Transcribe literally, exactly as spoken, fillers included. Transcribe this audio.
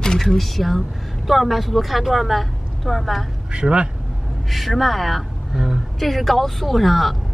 堵成乡，多少迈速度？看多少迈？多少迈？十迈。十迈啊！嗯。这是高速上。